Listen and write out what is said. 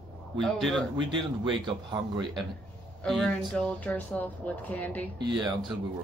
We didn't wake up hungry and overindulge ourselves with candy. Yeah, until we were